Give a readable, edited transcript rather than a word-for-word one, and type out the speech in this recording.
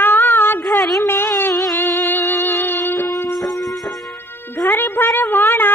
घर में घर भरवाना।